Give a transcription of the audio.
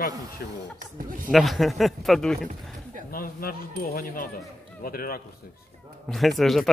Как ничего? Давай, подуем. Нам же долго не надо. Два-три ракурса и все. Вася уже.